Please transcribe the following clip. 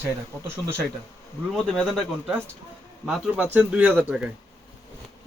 শাড়িটা কত সুন্দর শাড়িটা, ব্লুর মধ্যে ম্যাজেন্টা কন্ট্রাস্ট, মাত্র পাচ্ছেন 2000 টাকায়।